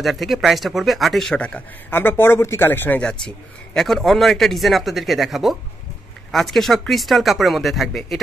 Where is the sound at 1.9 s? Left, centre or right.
Left.